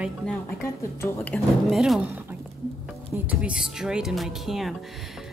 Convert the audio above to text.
Right now, I got the dog in the middle. I need to be straight and I can.